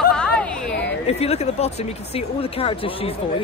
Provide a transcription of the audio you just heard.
Hi! If you look at the bottom, you can see all the characters she's voiced.